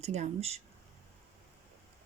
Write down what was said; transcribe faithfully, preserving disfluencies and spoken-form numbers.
Gelmiş.